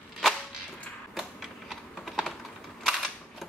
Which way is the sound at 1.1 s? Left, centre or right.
Centre.